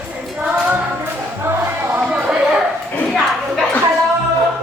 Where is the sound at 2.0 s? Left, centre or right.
Centre.